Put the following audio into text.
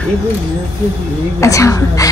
अच्छा।